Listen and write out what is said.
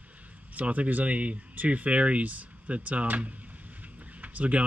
So I think there's only two ferries that sort of go